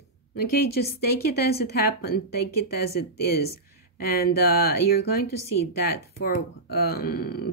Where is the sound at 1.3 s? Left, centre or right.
Left.